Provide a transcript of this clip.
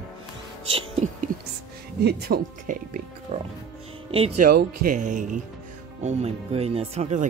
Jeez. It's okay, big girl. It's okay. Oh my goodness. Tonka's like,